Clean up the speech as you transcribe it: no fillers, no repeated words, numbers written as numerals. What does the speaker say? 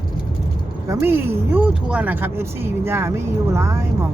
ก็มีอยู่ทั่วนะครับ FC วิญญามีอยู่หลายหม่อง